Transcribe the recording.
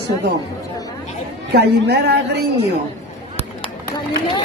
Εδώ. Καλημέρα Αγρίνιο.